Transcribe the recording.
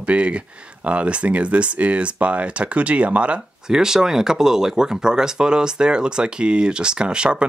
Big this thing is. This is by Takuji Yamada. So here's showing a couple of like work in progress photos there. It looks like he just kind of sharpened